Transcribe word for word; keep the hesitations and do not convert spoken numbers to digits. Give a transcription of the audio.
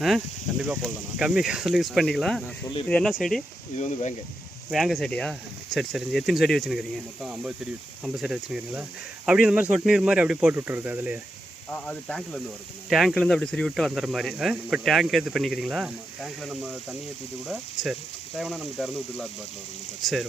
ஆ. கண்டிப்பாக போடலாம். கம்மி காசில் யூஸ் பண்ணிக்கலாம். நான் சொல்லி இது என்ன செடி? இது வந்து வேங்கை. வேங்க செடியா? சரி சரி. எத்தனை செடி வச்சுருக்கிறீங்க? மொத்தம் ஐம்பது செடி வச்சு. ஐம்பது செடி வச்சுருக்கிறீங்களா? அப்படி இந்த மாதிரி சொட்டு நீர் மாதிரி அப்படியே போட்டு விட்டுறது அதுலேயே? ஆ, அது டேங்க்லேருந்து வருது. டேங்க்லேருந்து அப்படி சரி விட்டு வந்துடுற மாதிரி. இப்போ டேங்க் ஏற்று பண்ணிக்கிறீங்களா? ஆமாம், டேங்க்கில் நம்ம தண்ணி ஏற்றிட்டு கூட சரி. தேவைன்னா நம்ம திறந்து விட்டுக்கலாம். அது பாட்டில் வரும். சரி.